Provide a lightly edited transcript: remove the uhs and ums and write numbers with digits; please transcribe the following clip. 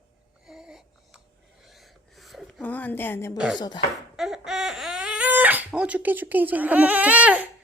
안 돼, 안 돼. 물 쏟아. 줄게, 줄게. 이제 이거 먹자.